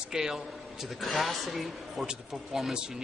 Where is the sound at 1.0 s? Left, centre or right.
Centre.